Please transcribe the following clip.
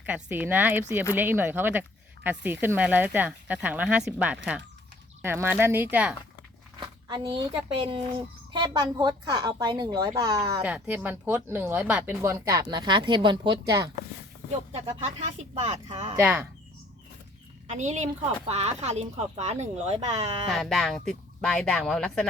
กัดสีนะ FC เอาไปเลี้ยงอีกหน่อยเขาก็จะกัดสีขึ้นมาแล้วจ้ะกระถางละ50 บาทค่ะ มาด้านนี้จ้ะ อันนี้จะเป็นเทพบรรพตค่ะ เอาไป100 บาท จ้ะเทพบรรพต100 บาทเป็นบอลกราบนะคะ เทพบรรพตจ้ะ หยกจักรพรรดิ50 บาทค่ะ จ้ะ อันนี้ริมขอบฟ้าค่ะ ริมขอบฟ้า100 บาท ค่ะด่างติดปลายด่างมาลักษณะ